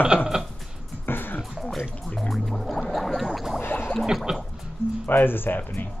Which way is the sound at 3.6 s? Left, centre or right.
Left.